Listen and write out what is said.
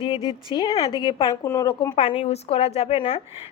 দিয়ে দিচ্ছি। এদিকে কোনো রকম পানি ইউজ করা যাবে না।